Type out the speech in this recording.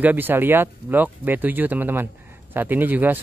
Juga bisa lihat blok B7 teman-teman. Saat ini juga.